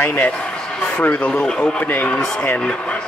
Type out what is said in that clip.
it through the little openings and